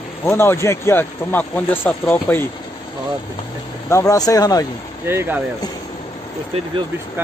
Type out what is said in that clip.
Ronaldinho aqui, ó, que toma conta dessa tropa aí. Dá um abraço aí, Ronaldinho. E aí, galera? Gostei de ver os bichos ficar.